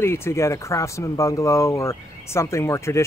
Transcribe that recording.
To get a craftsman bungalow or something more traditional.